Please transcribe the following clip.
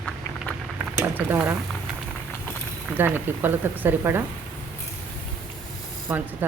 పంచదార దానికి కొలతకు సరిపడా పంచదార.